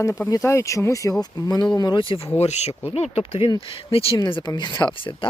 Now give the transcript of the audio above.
Не пам'ятаю чомусь його в минулому році в горщику. Ну, тобто він нічим не запам'ятався. Та?